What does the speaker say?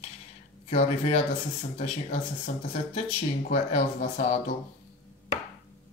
che ho rifilato a 65, a 67,5 e ho svasato.